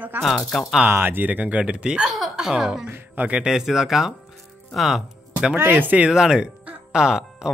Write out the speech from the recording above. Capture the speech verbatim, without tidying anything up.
ആ ആ ജീരകം കേട്ടിരുത്തി. ഓ ഓക്കെ, ടേസ്റ്റ് ചെയ്ത് നോക്കാം. ആ, നമ്മൾ ടേസ്റ്റ് ചെയ്തതാണ്. ആ.